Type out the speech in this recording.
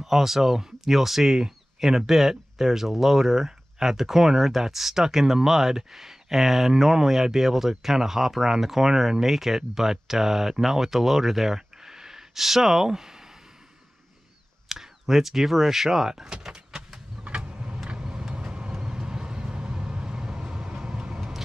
Also, you'll see in a bit, there's a loader at the corner that's stuck in the mud, and normally I'd be able to kind of hop around the corner and make it, but not with the loader there. So let's give her a shot.